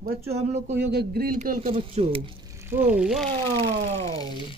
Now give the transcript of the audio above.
बच्चों हम लोग को हो गया ग्रीन कलर का बच्चों। ओ वाह।